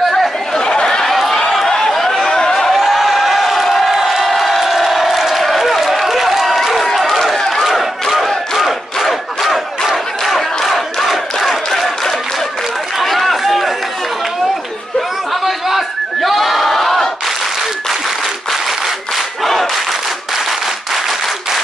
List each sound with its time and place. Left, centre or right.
0.5 s chatter: left
1.0 s run: centre
1.7 s a sound: centre
2.7 s crowd: centre
5.3 s applause: centre
6.0 s a sound: centre
7.6 s battle cry: centre
9.0 s crowd: centre
10.2 s battle cry: centre
13.0 s run: centre
15.0 s a sound: centre
19.1 s battle cry: centre